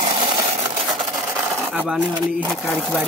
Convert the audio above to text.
अब आने वाली है कार की बारी।